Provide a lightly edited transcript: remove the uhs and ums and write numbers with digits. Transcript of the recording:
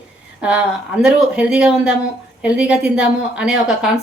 అందరూ హెల్తీగా ఉందాము, హెల్తీగా తిందాము అనే ఒక.